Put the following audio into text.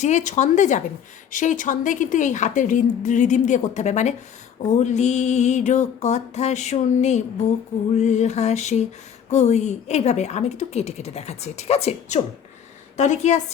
যে ছন্দে যাবেন সেই ছন্দে কিন্তু এই হাতের রিদিম দিয়ে করতে হবে। মানে অলির কথা শুনে বকুল হাসে কই, এইভাবে আমি কিন্তু কেটে কেটে দেখাচ্ছি, ঠিক আছে? চলুন তাহলে কি আসছে?